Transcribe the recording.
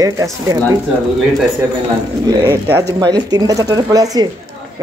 Late ଆସିଲେ। Late ଆସିବା ପାଇଁ ଲଞ୍ଚ। ଲେଟ୍ ଆଜି ମୁଁ ଭାବିଲି 3ଟା 4ଟାରେ ପଳେଇ ଆସିବେ।